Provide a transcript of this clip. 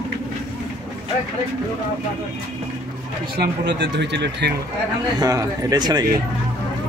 ইসলামপুরতে ধুইছিল ঠেং। হ্যাঁ, এটা নাকি?